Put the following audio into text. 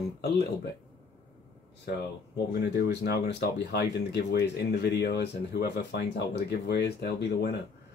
A little bit. So what we're going to do is now going to start be hiding the giveaways in the videos, and whoever finds out what the giveaway is, they'll be the winner.